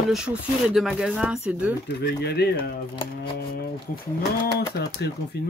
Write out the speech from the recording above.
De chaussures et de magasins, c'est deux. Je devais y aller avant le confinement, ça après le confinement.